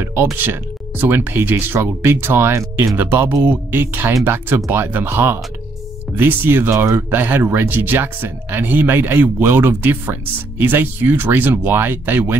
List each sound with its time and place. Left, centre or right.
0.0 s speech: right
3.0 s speech: right